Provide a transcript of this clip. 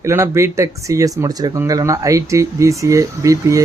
இல்லைனா BTech CS முடிச்சிருக்கவங்க, இல்லைனா ID, PCA, BBA.